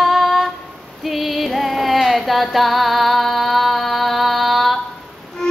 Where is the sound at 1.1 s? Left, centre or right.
Centre.